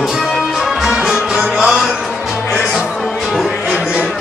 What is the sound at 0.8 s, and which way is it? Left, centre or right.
Music, centre.